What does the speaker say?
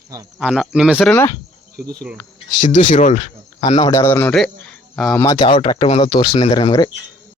ಅಣ್ಣ, ನಿಮ್ಮ ಹೆಸರೇನ? ಸಿದ್ದು ಶಿರೋಳ್ ರೀ. ಅನ್ನ ಹೊಡ್ಯಾರದ ನೋಡ್ರಿ. ಮತ್ತು ಯಾವ ಟ್ರ್ಯಾಕ್ಟರ್ ಬಂದ ತೋರಿಸ್ನಿಂದ್ರೆ ನಿಮ್ಗೆ ರೀ.